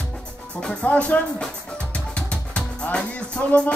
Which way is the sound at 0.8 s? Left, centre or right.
Left.